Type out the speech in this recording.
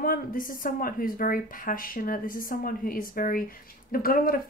This is someone who's very passionate. This is someone who is very, they've got a lot of